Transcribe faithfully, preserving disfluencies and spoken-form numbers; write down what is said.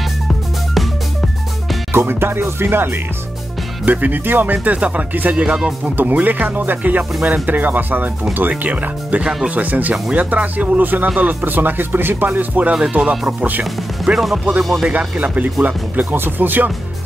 Comentarios finales. Definitivamente esta franquicia ha llegado a un punto muy lejano de aquella primera entrega basada en Punto de Quiebra, dejando su esencia muy atrás y evolucionando a los personajes principales fuera de toda proporción. Pero no podemos negar que la película cumple con su función.